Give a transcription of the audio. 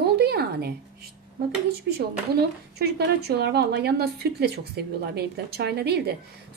Oldu yani. İşte bakın hiçbir şey olmadı. Bunu çocuklar açıyorlar vallahi, yanına sütle çok seviyorlar benimkiler. Çayla değil de.